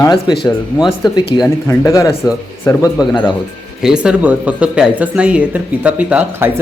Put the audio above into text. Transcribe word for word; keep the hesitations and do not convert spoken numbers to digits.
उन्हाळा स्पेशल मस्तपैकी आणि थंडगार असं सरबत बघणार आहोत. हे सरबत फक्त प्यायचंच नाहीये, तर पिता पिता खायचं.